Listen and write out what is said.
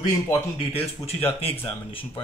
भी important details पूछी जाती है एग्जामिनेशन।